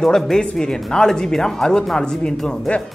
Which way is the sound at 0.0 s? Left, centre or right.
Centre.